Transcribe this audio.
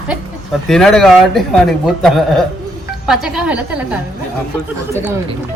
తినడు కాబట్టి వానికి పోతాను. పచ్చకామెల తెల్లకామె.